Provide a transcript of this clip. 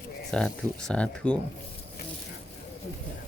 สาธุ สาธุ